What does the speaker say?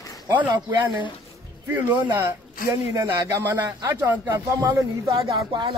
Ọ nọkwa ya na filuo na ihe niile na-aga, mana achọrọ ka famalụ na ife a ga-akwa.